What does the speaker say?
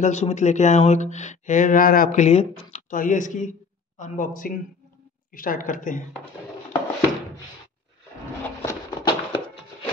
सुमित लेके आया हूँ एक हेयर ड्रायर आपके लिए। तो आइए इसकी अनबॉक्सिंग स्टार्ट करते हैं।